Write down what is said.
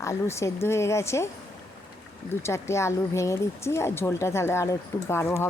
আলু সেদ্ধ হয়ে গেছে, দু চারটে আলু ভেঙে দিচ্ছি, আর ঝোলটা তাহলে আরও একটু গাঢ় হবে।